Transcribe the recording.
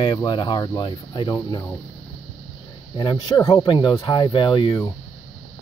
May have led a hard life. I don't know. And I'm sure hoping those high value